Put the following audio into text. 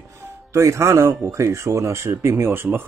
对他呢，我可以说呢是并没有什么。